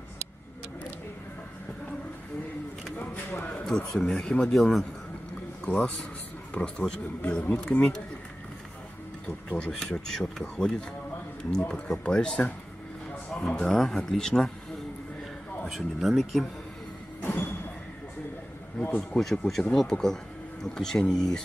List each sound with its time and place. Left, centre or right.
3.0 s a sound: left
3.6 s speech: centre
6.5 s speech: centre
9.6 s speech: centre
15.7 s speech: centre
17.2 s a sound: left
18.8 s speech: left
19.1 s speech: centre